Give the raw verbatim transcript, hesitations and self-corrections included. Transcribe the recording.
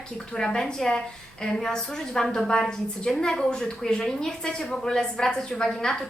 Która będzie miała służyć Wam do bardziej codziennego użytku, jeżeli nie chcecie w ogóle zwracać uwagi na to,